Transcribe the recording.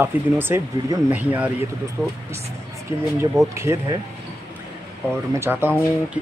काफ़ी दिनों से वीडियो नहीं आ रही है। तो दोस्तों इसके लिए मुझे बहुत खेद है और मैं चाहता हूँ कि।